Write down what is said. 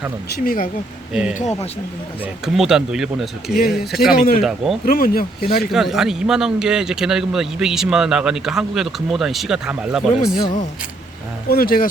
하는. 취미가고 예. 유통업 하시는 분이라서. 네, 금모단도 일본에서 이렇게 예. 색감 제가 오늘 이쁘다고. 그러면요, 개나리 금모단. 그러니까 아니 2만 원 게 이제 개나리 금모단 220만 원 나가니까 한국에도 금모단이 씨가 다 말라버렸어. 그러면요. 아. 오늘 제가.